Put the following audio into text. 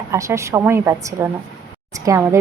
আসার সময়ই পাচ্ছিল না। আজকে আমাদের।